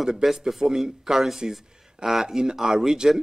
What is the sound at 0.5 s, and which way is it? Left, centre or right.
A man's voice, centre.